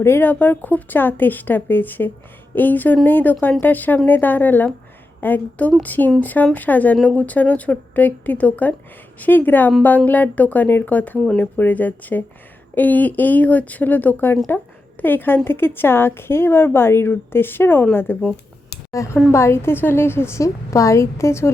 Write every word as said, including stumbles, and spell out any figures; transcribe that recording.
বরের আবার খুব চা তেষ্টা পেয়েছে, এই জন্যই দোকানটার সামনে দাঁড়ালাম। একদম ছিমছাম সাজানো গুছানো ছোট্ট একটি দোকান, সেই গ্রাম বাংলার দোকানের কথা মনে পড়ে যাচ্ছে। এই এই হচ্ছিলো দোকানটা। তো এখান থেকে চা খেয়ে এবার বাড়ির উদ্দেশ্যে রওনা দেবো। এখন বাড়িতে চলে এসেছি। বাড়িতে চলে।